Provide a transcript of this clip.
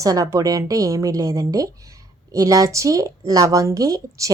మసాలా పొడి అంటే ఏమీ లేదండి, ఇలాచి, లవంగి,